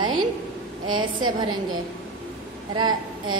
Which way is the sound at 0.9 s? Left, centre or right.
Right.